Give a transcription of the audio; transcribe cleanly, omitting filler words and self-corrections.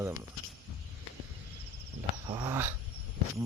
നമ്മൾ. ആ.